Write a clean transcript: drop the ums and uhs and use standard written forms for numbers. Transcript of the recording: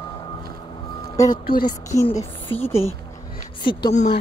Pero tú eres quien decide si tomar.